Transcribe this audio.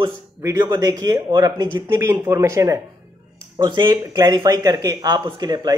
उस वीडियो को देखिए और अपनी जितनी भी इंफॉर्मेशन है उसे क्लैरिफाई करके आप उसके लिए अप्लाई।